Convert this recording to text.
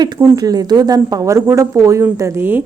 పెట్టుకుంటలేదు, దాని పవర్ కూడా పోయి ఉంటుంది.